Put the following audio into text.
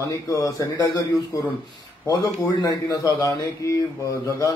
आनीक sanitiser use करून हो जो कोवीड-19 आसा, जाणे की जगान.